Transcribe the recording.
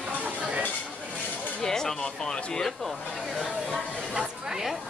Yeah. Some of my finest work. Beautiful. That's great. Yeah.